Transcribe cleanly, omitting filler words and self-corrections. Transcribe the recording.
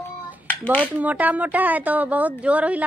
बहुत मोटा मोटा है तो बहुत जोर।